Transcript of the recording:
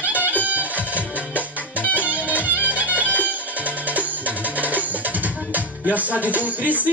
Yaşa dizin.